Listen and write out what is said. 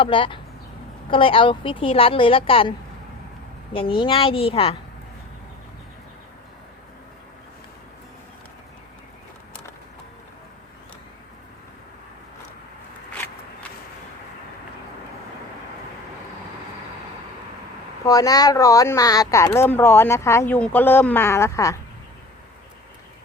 แล้ว ก็เลยเอาวิธีรัดเลยละกัน อย่างนี้ง่ายดีค่ะ พอหน้าร้อนมาอากาศเริ่มร้อนนะคะ ยุงก็เริ่มมาแล้วค่ะ